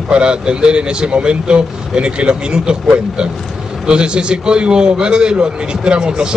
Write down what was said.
Para atender en ese momento en el que los minutos cuentan. Entonces ese código verde lo administramos nosotros.